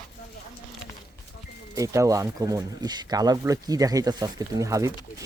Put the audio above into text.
এটাও আনকমন। ইস, কালারগুলো কি দেখাইতেছ আজকে তুমি হাবিব।